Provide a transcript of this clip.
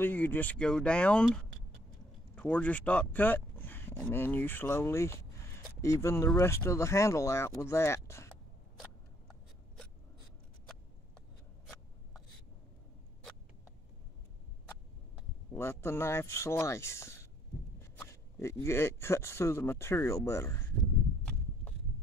You just go down towards your stop cut, and then you slowly even the rest of the handle out with that. Let the knife slice. It cuts through the material better.